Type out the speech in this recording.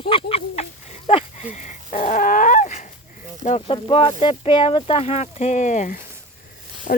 ดอกตะเปาะแต่เปียมันตะหักแท้.